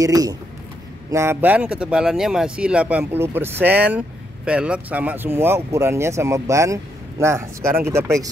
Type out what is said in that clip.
Nah, ban ketebalannya masih 80%, velg sama semua ukurannya sama ban. Nah, sekarang kita periksa.